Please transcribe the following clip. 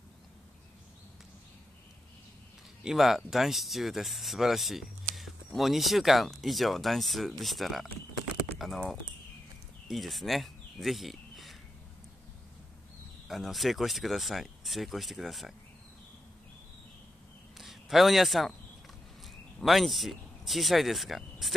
今、断酒中です。素晴らしい。もう2週間以上断酒でしたら、いいですね。ぜひ、成功してください。成功してください。パイオニアさん、毎日小さいですが、ステ